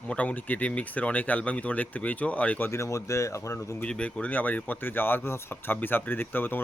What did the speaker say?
মোটামুটি কেটিএম মিক্সের অনেক অ্যালবামই তোমরা দেখতে পেয়েছো। আর এই কদিনের মধ্যে এখন নতুন কিছু বের করিনি, আবার এরপর থেকে যা আসবে সব 26 আপডেট দেখতে হবে তোমরা।